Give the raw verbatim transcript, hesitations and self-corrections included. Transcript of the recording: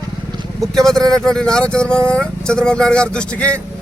ముఖ్యమంత్రి అయినటువంటి నారా చంద్రబాబు చంద్రబాబు నాయుడు గారి దృష్టికి.